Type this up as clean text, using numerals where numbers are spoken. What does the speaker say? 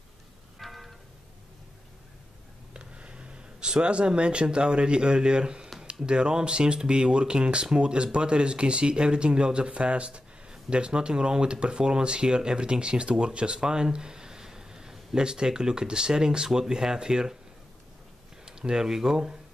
So as I mentioned already earlier, the ROM seems to be working smooth as butter. As you can see, everything loads up fast. There's nothing wrong with the performance here. Everything seems to work just fine. Let's take a look at the settings, what we have here. There we go.